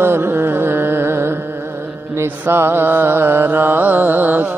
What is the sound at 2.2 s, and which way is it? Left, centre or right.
Mantra, right.